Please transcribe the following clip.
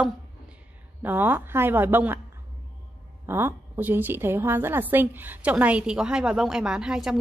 Đó, hai vòi bông ạ. Đó, cô chú anh chị thấy hoa rất là xinh. Chậu này thì có hai vòi bông em bán 200.000.